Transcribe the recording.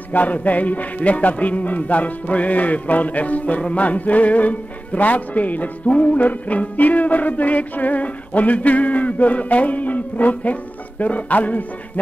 Älskar dig, lätta vindar strö från Östermansö. Dragspelets toner kring silverblek sjö, och nu duger ej protester alls.